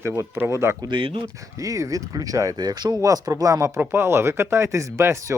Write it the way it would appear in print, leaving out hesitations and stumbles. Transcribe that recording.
От провода куди йдуть, і відключаєте. Якщо у вас проблема пропала, ви катайтесь без цього.